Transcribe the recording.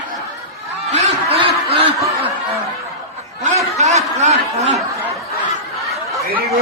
Very good.